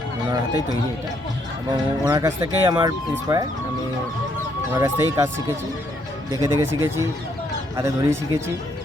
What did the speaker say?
ওনার হাতেই তৈরি এটা এবং ওনার কাছ থেকেই আমার ইন্সপায়ার। আমি ওনার কাছ থেকেই কাজ শিখেছি, দেখে দেখে শিখেছি, হাতে ধরেই শিখেছি।